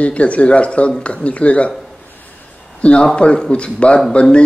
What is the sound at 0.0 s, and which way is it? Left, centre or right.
Speech, left.